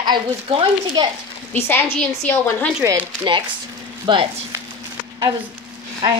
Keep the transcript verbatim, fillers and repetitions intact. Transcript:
I was going to get the Sangean C L one hundred next, but I was, I